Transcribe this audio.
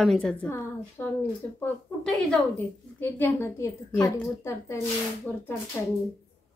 स्वामींचाच. हा, स्वामींचं कुठेही जाऊ दे, ते ध्यानात येतं, खाली उतरताना वर चढताना.